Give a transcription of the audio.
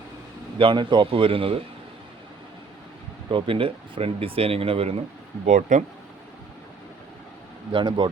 ഇതാണ് ടോപ്പ് വരുന്നത്. ടോപ്പിന്റെ ഫ്രണ്ട് ഡിസൈൻ ഇങ്ങനെ വരുന്നു. ബോട്ടം ഇതാണ്. ബോട്ടം.